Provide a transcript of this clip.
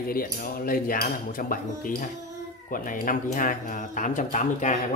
Dây điện nó lên giá là 170 kg ha. Cuộn này 5 kg 2 là 880k.